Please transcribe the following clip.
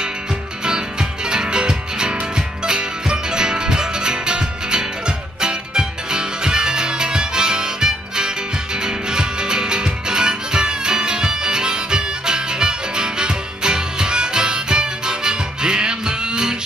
Yeah, moon.